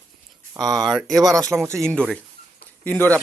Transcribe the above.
আর এবার আসলাম হচ্ছে ইনডোরে। ইনডোরে।